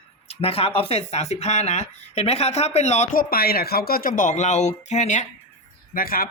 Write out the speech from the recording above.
นะครับ offset 35 นะ เห็นไหมครับ ถ้าเป็นล้อทั่วไปนะเขาก็จะบอกเราแค่เนี้ย นะครับ